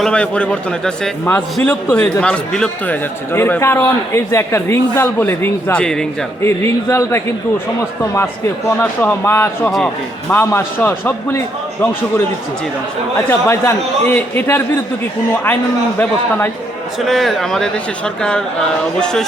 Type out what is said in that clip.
জলবায়ু পরিবর্তন হইতাছে, মাছ বিলুপ্ত হয়ে যাচ্ছে। মাছ বিলুপ্ত হয়ে যাচ্ছে। এর কারণ এই যে একটা রিং জাল বলে, রিং জাল। জি, রিং জাল। এই রিং জালটা কিন্তু সমস্ত মাছকে পোনা সহ, মা সহ, মা মাছ সহ সবগুলি ধ্বংস করে দিচ্ছে। জি, ধ্বংস। আচ্ছা ভাইজান, এটার বিরুদ্ধে কি কোনো আইন ব্যবস্থা নাই? আসলে আমাদের দেশে সরকার অবশ্যই।